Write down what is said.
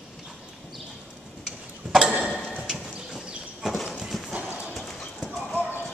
(no speech)